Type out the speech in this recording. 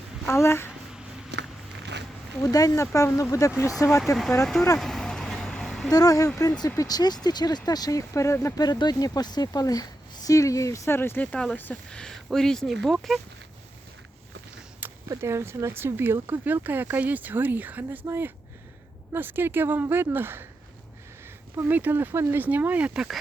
Але у день, напевно, буде плюсова температура. Дороги, в принципі, чисті через те, що їх напередодні посипали сіллю і все розліталося у різні боки. Подивимося на цю білку. Білка, яка їсть горіха. Не знаю, наскільки вам видно, бо мій телефон не знімає так.